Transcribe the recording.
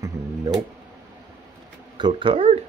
Nope. Code card.